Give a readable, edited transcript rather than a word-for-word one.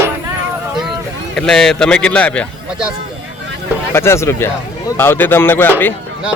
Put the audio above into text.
એવી રીતે. એટલે તમે કેટલા આપ્યા? 50 રૂપિયા. 50 રૂપિયા. પાવતી તમને કોઈ આપી? ના.